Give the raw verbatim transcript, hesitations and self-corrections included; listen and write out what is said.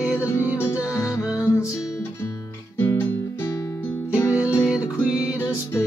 The leave of diamonds. You may lay the queen of spades.